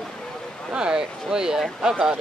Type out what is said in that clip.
Alright, well, yeah, I caught it.